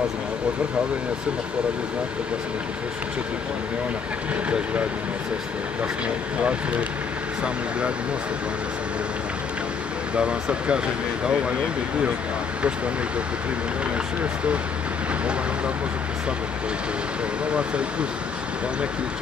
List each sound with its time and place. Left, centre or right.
6.0 s speech: right
10.1 s speech: right
17.5 s speech: right